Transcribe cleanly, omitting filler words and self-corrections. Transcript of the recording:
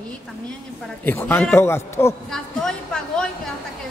También para que ¿Y cuánto gastó? Gastó y pagó y hasta que